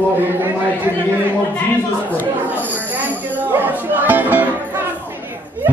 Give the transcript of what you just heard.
In the mighty name of Jesus Christ. Thank you, Lord.